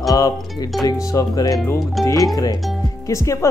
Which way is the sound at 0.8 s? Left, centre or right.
Left.